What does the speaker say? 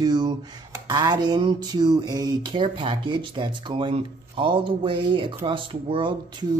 To add into a care package that's going all the way across the world to